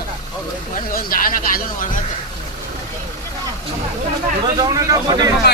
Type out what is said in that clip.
पुढे जाऊ नका.